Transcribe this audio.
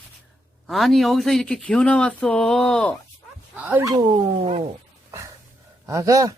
아니, 여기서 이렇게 기어 나왔어. 아이고. 아가.